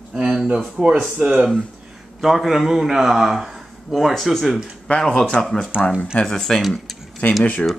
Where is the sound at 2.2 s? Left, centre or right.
Centre.